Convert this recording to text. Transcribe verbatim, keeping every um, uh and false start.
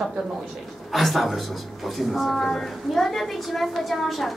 șapte ori nouă e șaizeci. Asta am vrut să spun. Poftim, uh, Eu de obicei mai făceam așa.